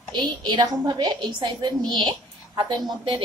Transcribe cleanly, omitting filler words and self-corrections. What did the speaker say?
এরকমভাবে এই সাইজের নিয়ে হাতের মধ্যে।